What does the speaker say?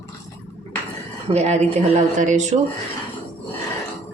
હવે આ રીતે હલાવતા રહેશું.